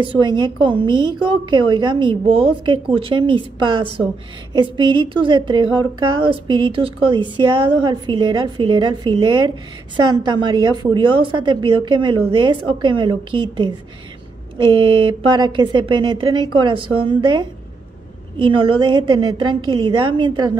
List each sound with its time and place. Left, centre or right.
0.0 s a woman's voice: right